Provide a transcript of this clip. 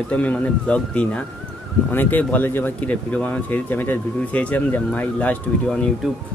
তো আমি মানে ব্লগ দিই না। অনেকেই বলে যে ভাই কী রে ভিডিও বানানো ছেড়ে দিচ্ছি। আমি একটা ভিডিও ছেড়েছিলাম যে my last video on YouTube.